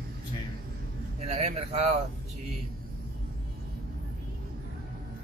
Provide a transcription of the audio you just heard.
Sí. En la gran mercado, sí.